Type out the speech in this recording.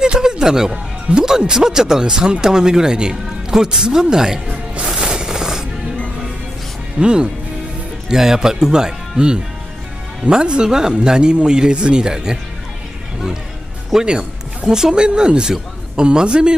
で食べてたのよ。喉に詰まっちゃったのよ、3玉目ぐらいに。これつまんない。うん。いや、やっぱうまい。うん。まずは何も入れずにだよね。うん。これね、細麺なんですよ。混ぜ麺。